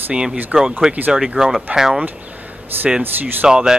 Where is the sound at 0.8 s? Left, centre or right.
Centre.